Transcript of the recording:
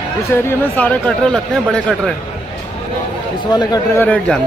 इस एरिया में सारे कटरे लगते हैं, बड़े कटरे। इस वाले कटरे का रेट जान।